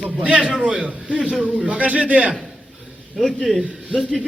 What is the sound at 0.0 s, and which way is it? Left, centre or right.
A man's voice, right.